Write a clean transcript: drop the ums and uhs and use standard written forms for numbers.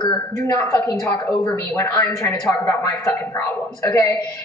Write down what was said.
Do not fucking talk over me when I'm trying to talk about my fucking problems, okay?